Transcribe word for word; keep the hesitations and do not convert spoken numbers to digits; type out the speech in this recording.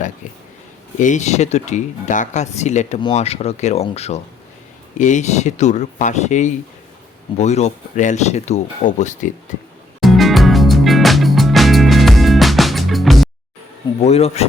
রাখে। এই সেতুটি ঢাকা সিলেট মহাসড়কের অংশ। এই সেতুর পাশেই ভৈরব রেল সেতু অবস্থিত। ভৈরব।